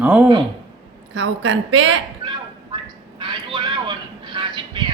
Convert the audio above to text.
เอา เข้ากันเป๊ะ อายุเล่า 58